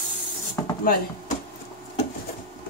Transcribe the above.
Vale.